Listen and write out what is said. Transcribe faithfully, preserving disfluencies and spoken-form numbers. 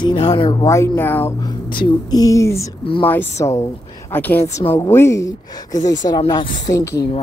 Hundred right now to ease my soul. I can't smoke weed because they said I'm not thinking right.